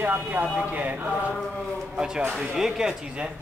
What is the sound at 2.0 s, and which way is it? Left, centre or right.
Speech, centre.